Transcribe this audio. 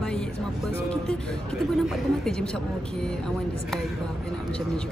Baik semua apa. So kita boleh nampak depan mata je macam, oh, okay, I want this guy juga, I nak macam ni juga.